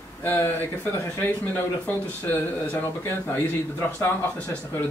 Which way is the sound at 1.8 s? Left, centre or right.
Centre.